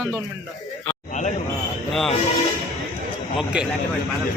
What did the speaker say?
2 मिनिटं. हां, ओके.